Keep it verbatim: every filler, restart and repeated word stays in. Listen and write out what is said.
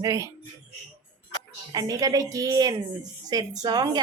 เลย อันนี้ก็ได้กิน เสร็จสองอย่าง